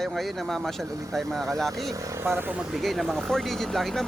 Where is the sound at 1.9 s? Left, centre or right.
Right.